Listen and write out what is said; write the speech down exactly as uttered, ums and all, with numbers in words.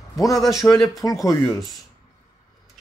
Buna da şöyle pul koyuyoruz.